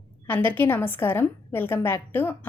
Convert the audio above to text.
అందరికీ నమస్కారం. Welcome back to